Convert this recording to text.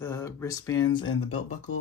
The wristbands and the belt buckle.